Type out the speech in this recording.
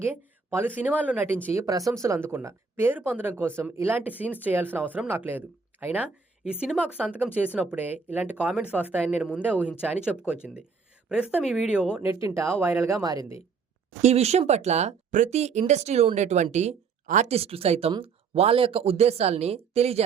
పలు సినిమాల్లో నటించి ప్రశంసలు అందుకున్నా. పేరు పొందడం కోసం ఇలాంటి సీన్స్ చేయాల్సిన అవసరం నాకు లేదు. అయినా ఈ సినిమాకు సంతకం చేసినప్పుడే ఇలాంటి కామెంట్స్ వస్తాయని నేను ముందే ఊహించా అని చెప్పుకొచ్చింది. ప్రస్తుతం ఈ వీడియో నెట్టింట వైరల్గా మారింది. ఈ విషయం పట్ల ప్రతి ఇండస్ట్రీలో ఉండేటువంటి ఆర్టిస్టులు సైతం వాళ్ళ యొక్క ఉద్దేశాల్ని తెలియజేస్తారు.